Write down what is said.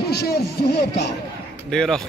शेर जुहेब का। डेरा।